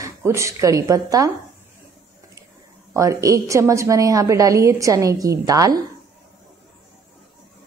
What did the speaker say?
कुछ कड़ी पत्ता और 1 चम्मच मैंने यहाँ पे डाली है चने की दाल।